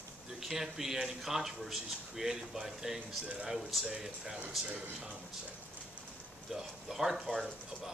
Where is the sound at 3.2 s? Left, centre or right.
Right.